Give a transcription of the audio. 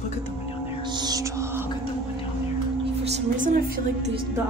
Look at the one down there. Stop. Look at the one down there. For some reason, I feel like the